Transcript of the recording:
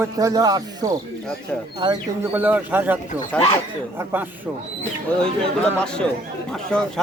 হচ্ছে হলো 800। আচ্ছা। আর এই তিনগুলো 750। 750। আর 500। ওইগুলো 500। 500।